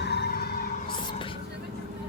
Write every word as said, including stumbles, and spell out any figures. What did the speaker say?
Господи.